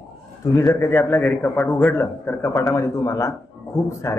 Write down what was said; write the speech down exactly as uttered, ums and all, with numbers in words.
तुम्ही जर कधी आपल्या घरी कपाट उघडलं तर कपाटामध्ये तुम्हाला खूप सारे.